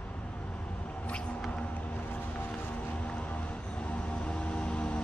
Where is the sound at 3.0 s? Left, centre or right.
Left.